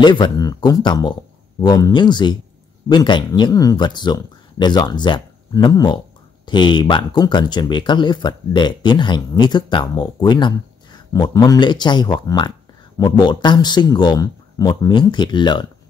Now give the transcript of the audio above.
Lễ vật cúng tảo mộ gồm những gì? Bên cạnh những vật dụng để dọn dẹp nấm mộ thì bạn cũng cần chuẩn bị các lễ vật để tiến hành nghi thức tảo mộ cuối năm. Một mâm lễ chay hoặc mặn, một bộ tam sinh gồm một miếng thịt lợn.